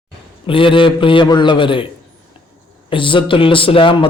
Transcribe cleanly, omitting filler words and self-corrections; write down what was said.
പ്രിയരെ, പ്രിയമുള്ളവരെ, ഇസ്സത്തുൽ ഇസ്ലാം.